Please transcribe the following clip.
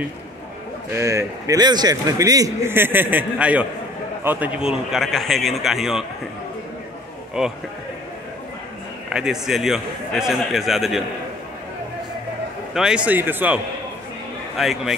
É. Beleza, chefe? Tranquilinho? Aí, ó. Olha o tanto de volume que o cara carrega aí no carrinho, ó. Ó. Aí descer ali, ó. Descendo pesado ali, ó. Então é isso aí, pessoal. Aí como é